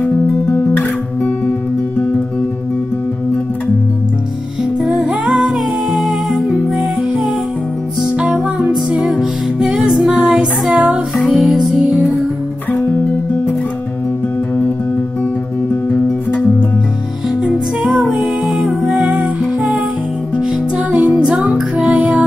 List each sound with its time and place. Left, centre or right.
4.8 s music: centre
15.9 s music: centre
17.4 s music: centre
20.3 s music: centre